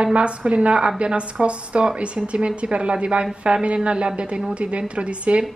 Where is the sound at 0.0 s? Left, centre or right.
Right.